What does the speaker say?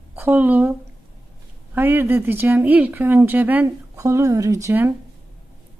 Kolu ayırt edeceğim. İlk önce ben kolu öreceğim.